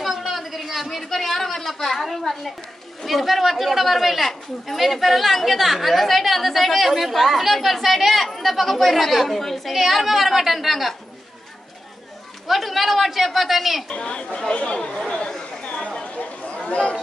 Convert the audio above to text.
உள்ள வந்துக்கிறீங்க. மீதி பேர் யாரும் வரலப்பா. மீதி பேர் ஒருத்தர் கூட வரவே இல்லை. மீதி பேர் எல்லாம் அங்கேதான். அந்த சைடு அந்த சைடு, பிள்ளையார் சைடு இந்த பக்கம் போயிடுறாங்க. இங்க யாருமே வர மாட்டேன்றாங்க. ஓட்டுக்கு மேல ஓட்டுச்சேப்பா தண்ணி.